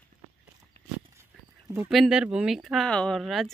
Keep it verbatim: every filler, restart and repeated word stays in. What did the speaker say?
भूपेंद्र, भूमिका और राजू।